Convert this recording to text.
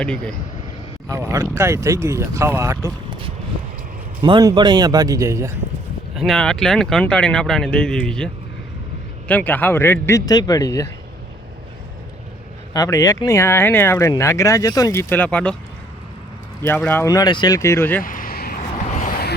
અડી ગઈ. આવા હડકાઈ થઈ ગઈ છે ખાવા હાટું. મન પડે અહીંયા ભાગી જાય છે. અને આટલે એને કંટાળીને આપણે આને દઈ દેવી છે, કેમ કે હાવ રેડી જ થઈ પડી છે. આપણે એક નહીં, આ હે ને આપણે નાગરાજ હતો ને જે પેલા પાડો, એ આપણે આ ઉનાળે સેલ કર્યો છે.